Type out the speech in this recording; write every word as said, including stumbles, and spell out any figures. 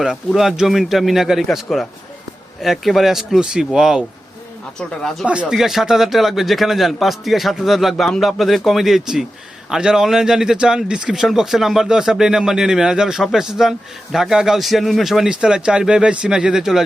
করা, পুরো জমিনটা মিনাকারি কাজ করা, একেবারে এক্সক্লুসিভ। ওয়াও। আঁচলটা রাজকীয়। পাঁচ থেকে সাত হাজার টাকা লাগবে যেখানে যান, পাঁচ থেকে সাত হাজার লাগবে। আমরা আপনাদের কমে দিয়েছি। আর যারা অনলাইনে যা নিতে চান, ডিসক্রিপশন বক্সে নাম্বার দেওয়া আছে, আপনি এই নাম্বার নিয়ে নেবেন। আর যারা শপে এসে চান, ঢাকা গাউসিয়া নুরমেন সবাই নিচতলায় চার বাই বাই সীমা চলে।